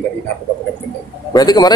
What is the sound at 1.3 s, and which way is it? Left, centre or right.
Speech, centre.